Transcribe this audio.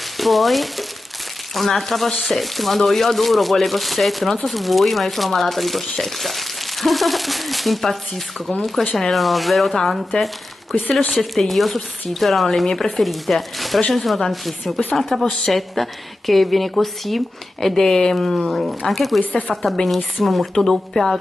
Poi un'altra pochette, ma io adoro poi le pochette, non so se voi, ma io sono malata di pochette. Impazzisco. Comunque ce n'erano davvero tante. Queste le ho scelte io sul sito, erano le mie preferite, però ce ne sono tantissime. Questa è un'altra pochette che viene così ed è anche questa è fatta benissimo, molto doppia.